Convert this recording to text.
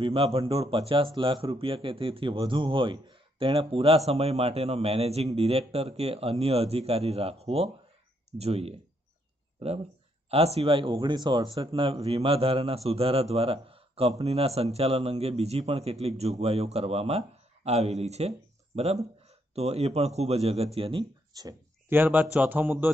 વીમા ભંડોળ 50 લાખ રૂપિયા કે તેથી વધુ હોય તેણે પૂરા સમય માટેનો મેનેજિંગ ડિરેક્ટર કે અન્ય અધિકારી રાખવો જોઈએ, બરાબર. આ સિવાય 1968ના વીમા ધારાના સુધારા દ્વારા કંપનીના સંચાલન અંગે બીજી પણ કેટલીક જોગવાઈઓ કરવામાં આવેલી છે, બરાબર. તો એ પણ ખૂબ જ અગત્યની છે. ત્યારબાદ ચોથો મુદ્દો.